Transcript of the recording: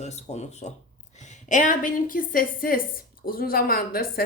Söz konusu. Eğer benimki sessiz, uzun zamandır